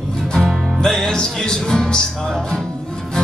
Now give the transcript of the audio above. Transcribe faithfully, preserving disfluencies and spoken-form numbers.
Nejezdi zůstaň.